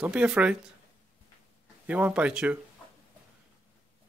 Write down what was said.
Don't be afraid. He won't bite you.